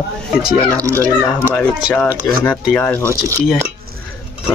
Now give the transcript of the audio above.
जी अल्हम्दुलिल्लाह हमारी चाय जो है ना तैयार हो चुकी है। तो।